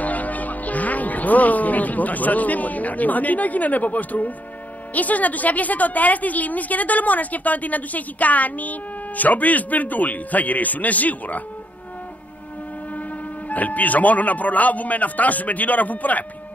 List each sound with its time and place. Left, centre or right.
0.0 s a woman's voice: left
13.5 s speech: left